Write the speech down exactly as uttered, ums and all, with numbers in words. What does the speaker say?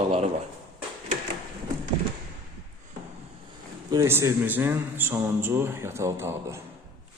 Otaqları var. Burası isə evimizin sonuncu yataq otağıdır.